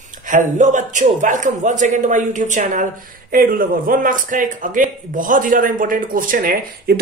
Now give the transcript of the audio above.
Hello बच्चों, welcome once again to my YouTube channel Edu Lover. 1 marks का एक again बहुत ही ज्यादा इंपॉर्टेंट क्वेश्चन है। If